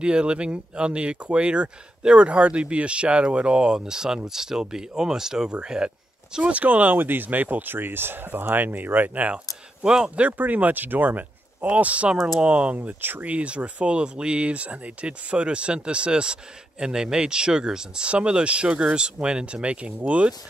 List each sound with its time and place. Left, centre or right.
0.0 s speech: centre; by 9.3 s right
9.3 s speech: centre
10.2 s speech: right
12.7 s speech: right
13.3 s speech: right